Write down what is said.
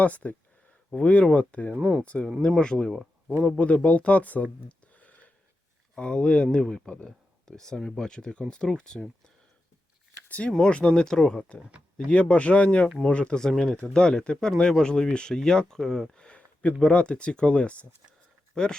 Пластик вирвати, ну, це неможливо. Воно буде болтатися, але не випаде. Тобто, самі бачите конструкцію. Ці можна не трогати. Є бажання, можете замінити. Далі, тепер найважливіше, як підбирати ці колеса. Перше.